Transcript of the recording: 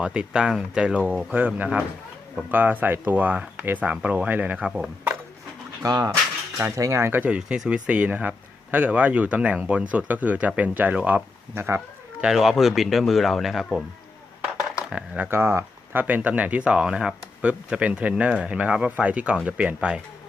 ติดตั้ง gyro เพิ่มนะครับ ผมก็ใส่ตัว A3 Pro ให้เลยนะครับผม ก็การใช้งานก็จะอยู่ที่สวิตช์ C นะครับ ถ้าเกิดว่าอยู่ตำแหน่งบนสุดก็คือจะเป็น gyro off นะครับ gyro off คือบินด้วยมือเรานะครับผม แล้วก็ถ้าเป็นตำแหน่งที่ 2 นะครับปุ๊บจะเป็นเทรนเนอร์เห็นไหมครับว่าไฟที่กล่องจะเปลี่ยนไป